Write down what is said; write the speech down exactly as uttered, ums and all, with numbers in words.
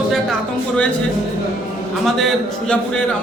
মধ্যে একটা আতঙ্ক রয়েছে আমাদের সুজাপুরের।